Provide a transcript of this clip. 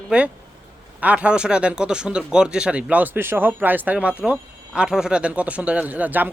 থাকবে 1800 টাকা। দেন কত সুন্দর gorgeous sari, blouse piece সহ প্রাইস থাকে মাত্র 1800 টাকা। দেন কত সুন্দর জাম।